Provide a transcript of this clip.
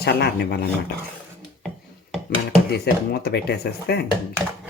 చల్లారనివ్వాలన్నమాట. మళ్ళీ కొద్దిసేపు మూత పెట్టేసేస్తే.